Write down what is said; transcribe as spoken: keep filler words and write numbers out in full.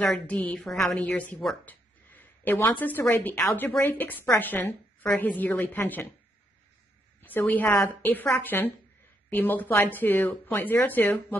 Our D for how many years he worked. It wants us to write the algebraic expression for his yearly pension. So we have a fraction be multiplied to zero point zero two.